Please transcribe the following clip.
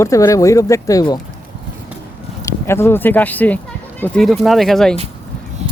করতে পারে ইউরোপ দেখতে হইব। এত দূর থেকে আসছি, তো ইউরোপ না দেখা যায়।